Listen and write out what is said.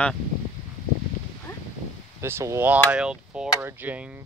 This wild foraging.